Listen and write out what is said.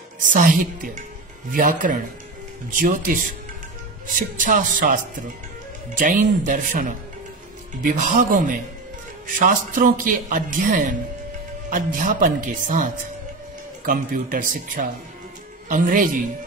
साहित्य, व्याकरण, ज्योतिष, शिक्षाशास्त्र, जैन दर्शन विभागों में शास्त्रों के अध्ययन अध्यापन के साथ कंप्यूटर शिक्षा, अंग्रेजी।